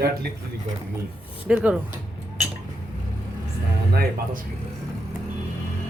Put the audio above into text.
That literally got me. বের করো। নাই, বাতাস খাইতেছে।